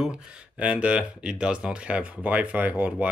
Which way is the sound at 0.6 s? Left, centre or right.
Right.